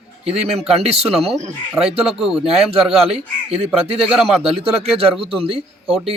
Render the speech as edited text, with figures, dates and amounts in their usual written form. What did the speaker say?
ఇది మేము ఖండిస్తున్నాము. రైతులకు న్యాయం జరగాలి. ఇది ప్రతి దగ్గర మా దళితులకే జరుగుతుంది. ఒకటి.